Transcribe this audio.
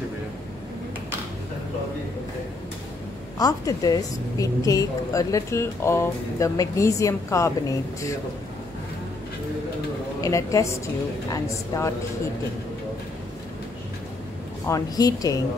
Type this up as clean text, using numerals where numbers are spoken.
After this, we take a little of the magnesium carbonate in a test tube and start heating. On heating,